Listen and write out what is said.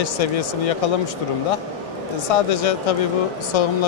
Seviyesini yakalamış durumda. Sadece tabii bu sağımla